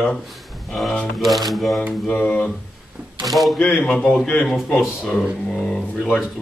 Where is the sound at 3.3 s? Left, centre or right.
Centre.